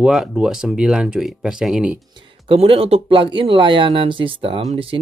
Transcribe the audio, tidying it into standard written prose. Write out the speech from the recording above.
229 cuy, versi yang ini. Kemudian untuk plugin layanan sistem di sini.